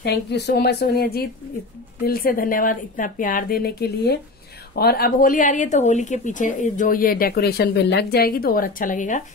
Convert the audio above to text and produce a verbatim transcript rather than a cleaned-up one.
Thank you so much Sonia ji, दिल से धन्यवाद इतना प्यार देने के लिए। और अब होली आ रही है तो होली के पीछे जो ये डेकोरेशन पे लग जाएगी तो और अच्छा लगेगा।